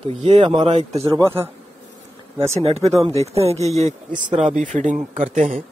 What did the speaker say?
तो ये हमारा एक तजुर्बा था। वैसे नेट पे तो हम देखते हैं कि ये इस तरह भी फीडिंग करते हैं।